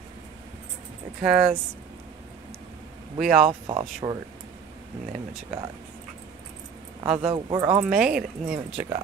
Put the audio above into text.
Because we all fall short in the image of God. Although we're all made in the image of God.